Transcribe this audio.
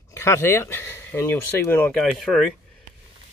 Cut out, and you'll see when I go through.